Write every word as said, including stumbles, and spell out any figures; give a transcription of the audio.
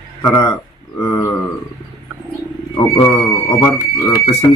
তারা over passenger.